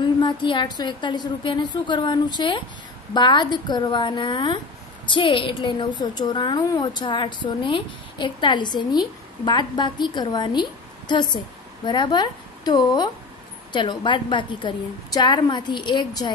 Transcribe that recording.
કુલમાંથી 841 રૂપિયાને શું કરવાનું છે? બાદ કરવાના છે. એટલે 994 ઓછા 841, એની બાદ બાકી કરવાની થશે, બરાબર? તો ચલો બાદ બાકી કરીએ. ચારમાંથી એક જાય.